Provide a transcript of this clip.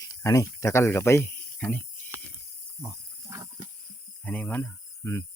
Ani, dakal gabay. Ani. O. Ani mana.